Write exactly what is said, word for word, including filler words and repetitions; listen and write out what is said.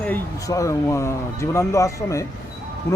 এই স- জীবনানন্দ আশ্রমে।